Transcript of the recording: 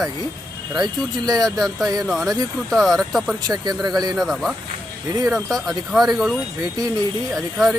ರಾಯಚೂರು ಜಿಲ್ಲೆಯಾದ್ಯಂತ ಏನು ಅನಧಿಕೃತ ರಕ್ತ ಪರೀಕ್ಷಾ ಕೇಂದ್ರಗಳೇನದಾವ, ದಿಢೀರಂತ ಅಧಿಕಾರಿಗಳು ಭೇಟಿ ನೀಡಿ.